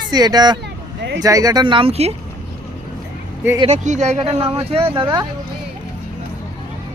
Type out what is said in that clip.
এটা জায়গাটার নাম কি? এটা কি জায়গাটার নাম আছে দাদা?